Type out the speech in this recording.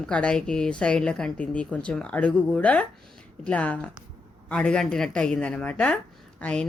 కడాయికి సైడ్లకు అంటింది, కొంచెం అడుగు కూడా ఇట్లా అడుగంటినట్టు అయ్యిందనమాట. అయినా.